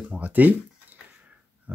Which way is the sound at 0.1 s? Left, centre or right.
Right.